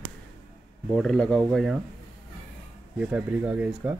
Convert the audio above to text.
Border लगा होगा यहाँ, ये फैब्रिक आ गया इसका।